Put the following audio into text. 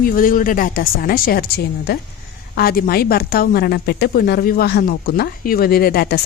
യുവതികളുടെ ഡാറ്റാസാണ് share ചെയ്യുന്നത്. ആദ്യമായി ഭർത്താവ് മരണപ്പെട്ട് പുനർവിവാഹം നോക്കുന്ന യുവതിയുടെ ഡാറ്റാസ്.